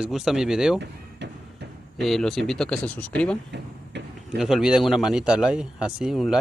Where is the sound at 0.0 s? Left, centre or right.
Centre.